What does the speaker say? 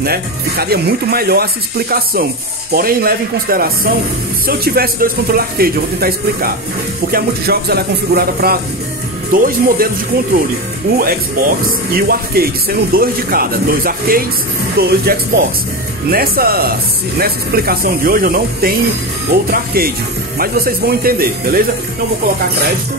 Né? Ficaria muito melhor essa explicação. Porém, leve em consideração, se eu tivesse dois controles arcade, eu vou tentar explicar. Porque a Multijogos ela é configurada para dois modelos de controle, o Xbox e o arcade, sendo dois de cada, dois arcades, dois de Xbox. Nessa explicação de hoje eu não tenho outro arcade, mas vocês vão entender, beleza? Então eu vou colocar crédito.